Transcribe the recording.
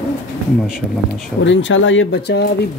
माशाल्लाह माशाल्लाह। और इंशाल्लाह ये बच्चा भी।